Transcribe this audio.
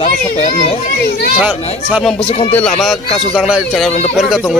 Sir, sir, mang bwswk khonte lama kasujaknai cherai rok porikha tongo.